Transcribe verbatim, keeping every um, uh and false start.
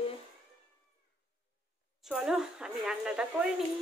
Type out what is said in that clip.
চলো আমি রান্নাটা করে নিই।